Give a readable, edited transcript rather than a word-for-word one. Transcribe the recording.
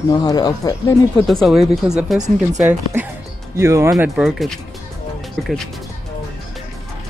Know how to operate. Let me put this away because the person can say, you're the one that broke it. Broke it.